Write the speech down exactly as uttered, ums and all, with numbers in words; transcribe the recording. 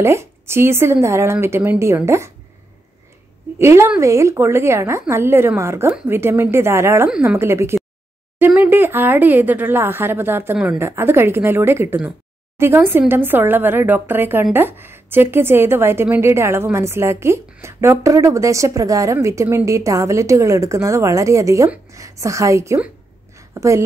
അതുപോലെ ചീസിലും ധാരാളം vitamin D ഉണ്ട്. ഇളം വെയിൽ കൊള്ളുകയാണ് നല്ലൊരു മാർഗം. വിറ്റമിൻ ഡി ധാരാളം നമുക്ക് ലഭിക്കുന്നു. Vitamin D add ചെയ്തിട്ടുള്ള ആഹാരപദാർത്ഥങ്ങളുണ്ട്, അത് കഴിക്കുന്നതിലൂടെ കിട്ടുന്നു. അധികം സിംറ്റംസ് ഉള്ളവർ ഡോക്ടറെ കണ്ട് ചെക്ക് ചെയ്ത് വൈറ്റമിൻ ഡിയുടെ അളവ് മനസ്സിലാക്കി ഡോക്ടറുടെ ഉപദേശപ്രകാരം വിറ്റമിൻ ഡി ടാബ്ലറ്റുകൾ എടുക്കുന്നത് വളരെയധികം സഹായിക്കും. അപ്പോൾ.